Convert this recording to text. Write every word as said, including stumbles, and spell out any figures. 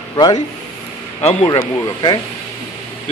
Ready? Amur, amur, okay?